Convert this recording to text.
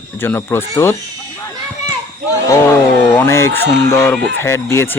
জন্য প্রস্তুত। ও, অনেক সুন্দর হেড দিয়েছে।